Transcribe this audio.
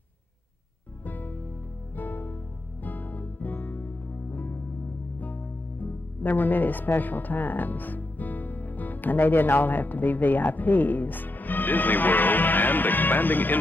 There were many special times, and they didn't all have to be VIPs. Disney World and expanding.